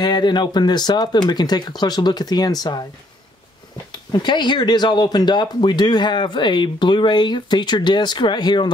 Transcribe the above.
Ahead and open this up and we can take a closer look at the inside. Okay, here it is all opened up. We do have a Blu-ray feature disc right here on the